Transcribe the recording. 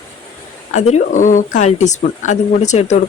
അതൊരു 1/4 ടീസ്പൂൺ അതും കൂടെ ചേർത്ത് കൊടുക്കുക.